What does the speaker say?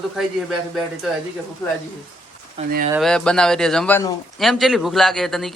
તો ખાઈ જઈએ બેઠી બેઠી, તો હજી કે ભૂખ લાગી છે. અને હવે બનાવે છે જમવાનું. એમ ચેલી ભૂખ લાગે તને?